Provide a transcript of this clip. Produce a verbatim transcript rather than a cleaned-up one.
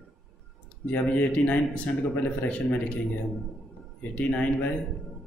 जी। अब ये eighty nine percent को पहले फ्रैक्शन में लिखेंगे हम, eighty nine by.